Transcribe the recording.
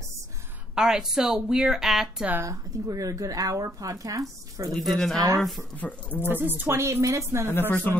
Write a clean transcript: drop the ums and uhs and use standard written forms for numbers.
All right, so we're at, I think we're at a good hour podcast for the We did an hour for Because it's 28 minutes, and then the first one.